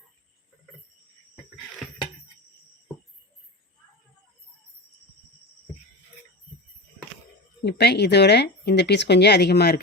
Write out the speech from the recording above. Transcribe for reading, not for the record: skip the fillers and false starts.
இப்போ இதோட இந்த பீஸ் கொஞ்சம் அதிகமாக இருக்குது.